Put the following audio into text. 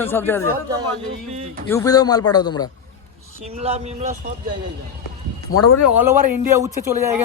সব জায়গায়, ইউপিতেও মাল পাঠাও তোমরা? সিমলা মিমলা সব জায়গায় যায়। মোটামুটি অল ওভার ইন্ডিয়া উচ্ছে চলে যায়।